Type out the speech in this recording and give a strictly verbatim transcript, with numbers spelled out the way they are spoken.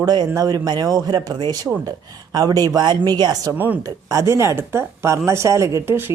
എന്ന ഒരു മനോഹര പ്രദേശമുണ്ട്. അവിടെ വാൽമീകി ആശ്രമമുണ്ട്. അതിനടുത്ത് പർണശാല കെട്ടി.